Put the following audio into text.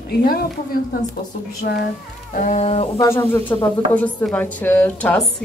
Ja powiem w ten sposób, że uważam, że trzeba wykorzystywać czas.